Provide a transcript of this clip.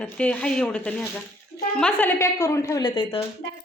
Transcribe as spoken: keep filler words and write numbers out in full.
ते हाय एवढं तर न्याजा. मसाले पॅक करून ठेवले तर इथं.